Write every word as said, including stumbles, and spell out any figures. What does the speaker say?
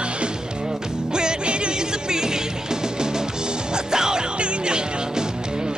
Where it used to be. I thought I knew ya.